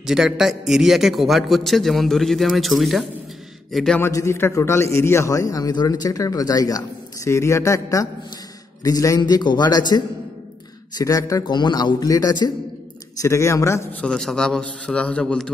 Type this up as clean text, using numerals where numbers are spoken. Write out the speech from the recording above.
যেটা একটা এরিয়াকে কভার করছে। যেমন ধরি যদি আমি ছবিটা, এটা আমার যদি একটা টোটাল এরিয়া হয়, আমি ধরে নিচ্ছি একটা একটা জায়গা, সেই এরিয়াটা একটা রিজ লাইন দিয়ে কভার আছে, সেটা একটা কমন আউটলেট আছে, সেটাকে আমরা সোজা সোজা বলতে।